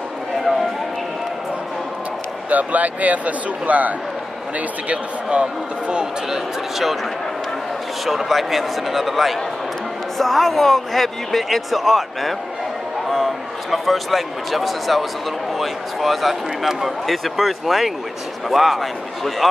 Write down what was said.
And the Black Panther Superline, when they used to give the food to the children, to show the Black Panthers in another light. So how long have you been into art, man? It's my first language ever since I was a little boy, as far as I can remember. It's your first language. It's my first language. Was